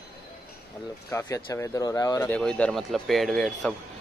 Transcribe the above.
मतलब काफ़ी अच्छा वेदर हो रहा है। और देखो इधर मतलब पेड़ वेड़ सब।